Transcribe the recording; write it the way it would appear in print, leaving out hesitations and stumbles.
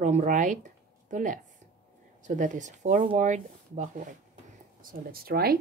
From right to left. So that is forward, backward. So let's try.